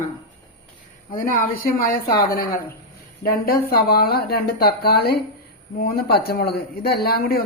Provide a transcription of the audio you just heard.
അതിനാവശ്യമായ സാധനങ്ങൾ: 2 സവാള, 2 തക്കാളി, 3 പച്ചമുളക്. ഇതെല്ലാം കൂടി.